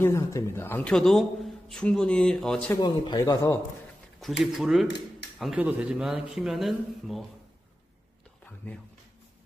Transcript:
킨 상태입니다. 안 켜도 충분히 채광이 밝아서 굳이 불을 안 켜도 되지만 키면은 뭐 더 밝네요.